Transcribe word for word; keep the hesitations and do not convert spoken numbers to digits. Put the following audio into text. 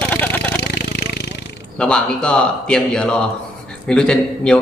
ระหว่างนี้ก็เตรียมเหยื่อรอ ไม่รู้จะมีโอ